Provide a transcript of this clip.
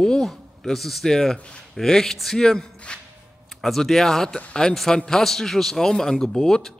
Das ist der rechts hier. Also der hat ein fantastisches Raumangebot.